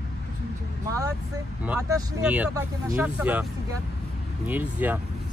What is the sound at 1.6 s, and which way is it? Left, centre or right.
Speech, centre.